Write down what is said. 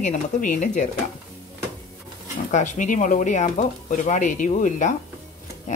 നമുക്ക് വീണ്ടും ചേർക്കാം. കാശ്മീരി മുളക് പൊടി ആകുമ്പോൾ ഒരുപാട് എരിവുമില്ല.